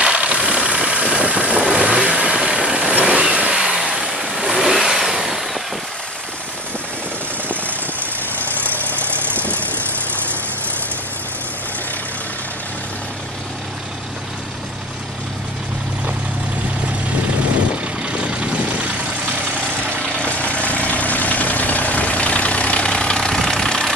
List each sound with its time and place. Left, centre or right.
0.0 s vehicle: right
3.6 s vehicle: centre
8.5 s vehicle: right
18.0 s vehicle: right
20.2 s vehicle: left
22.9 s vehicle: left